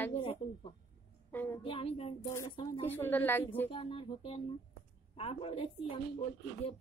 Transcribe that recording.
কি সুন্দর লাগছে। তারপর দেখছি আমি বলছি যে।